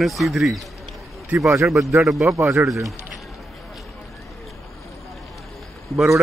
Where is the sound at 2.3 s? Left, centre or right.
Right.